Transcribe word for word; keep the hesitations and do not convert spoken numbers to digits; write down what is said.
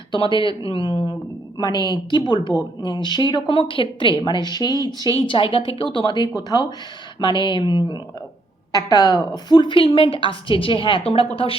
তোমাদের মানে কি বলবো, সেই রকমও ক্ষেত্রে মানে সেই সেই জায়গা থেকেও তোমাদের কোথাও মানে একটা ফুলফিলমেন্ট আসছে যে হ্যাঁ, তোমরা কোথাও।